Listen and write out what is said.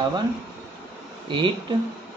8।